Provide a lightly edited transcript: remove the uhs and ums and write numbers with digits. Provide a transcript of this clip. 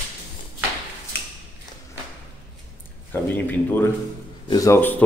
Cabine em pintura, exaustor.